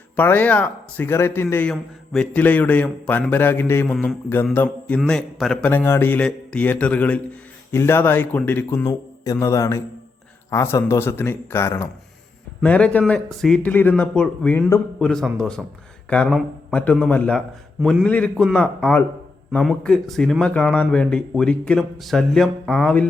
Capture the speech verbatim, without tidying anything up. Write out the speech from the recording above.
പഴയ സിഗരറ്റിന്റെയും വെറ്റിലയുടെയും പാൻപരാഗിന്റെയും ഒന്നും ഗന്ധം ഇന്ന് പരപ്പനങ്ങാടിയിലെ തിയേറ്ററുകളിൽ ഇല്ലാതായിക്കൊണ്ടിരിക്കുന്നു എന്നതാണ് ആ സന്തോഷത്തിന് കാരണം. നേരെ ചെന്ന് സീറ്റിലിരുന്നപ്പോൾ വീണ്ടും ഒരു സന്തോഷം. കാരണം മറ്റൊന്നുമല്ല, മുന്നിലിരിക്കുന്ന ആൾ നമുക്ക് സിനിമ കാണാൻ വേണ്ടി ഒരിക്കലും ശല്യം ആവില്ല.